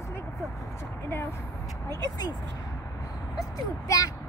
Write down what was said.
Make a feel shot, you know? Like, it's easy. Let's do it back.